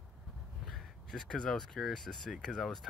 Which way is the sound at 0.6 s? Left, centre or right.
Centre.